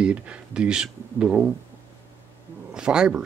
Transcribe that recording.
These little fibers.